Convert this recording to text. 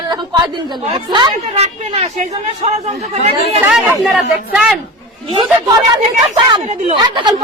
এখন কয়দিন গেল দেখছেন? রাখবে না, সেই জন্য ষড়যন্ত্র করে। দেখছেন আপনারা, দেখছেন? যদি প্রমাণ নিতে চান, এই দেখেন।